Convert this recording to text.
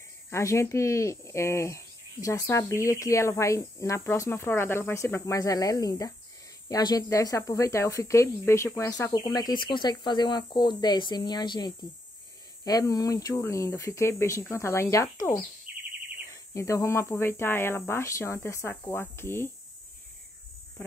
A gente já sabia que ela vai, na próxima florada ela vai ser branca, mas ela é linda. E a gente deve se aproveitar. Eu fiquei besta com essa cor. Como é que eles conseguem fazer uma cor dessa, hein, minha gente? É muito linda. Eu fiquei besta, encantada. Ainda tô. Então, vamos aproveitar ela bastante, essa cor aqui.